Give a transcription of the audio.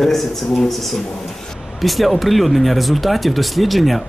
Це вулиця Соборна. Після оприлюднення результатів дослідження.